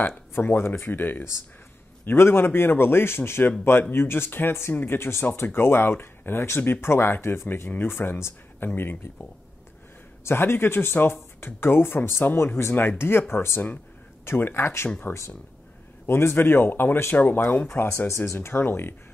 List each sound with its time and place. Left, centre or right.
0.3 s speech: left
10.2 s speech: left
16.1 s speech: left
18.0 s speech: left